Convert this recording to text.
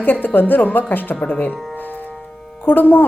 வந்து ரொம்ப கஷ்டப்படுவேன். குடும்பம்.